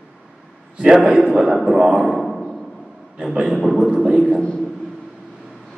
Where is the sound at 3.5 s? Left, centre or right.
Centre.